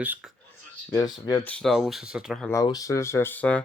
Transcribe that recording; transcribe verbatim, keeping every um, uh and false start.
Wiesz, więc no, muszę sobie trochę nauczyć jeszcze.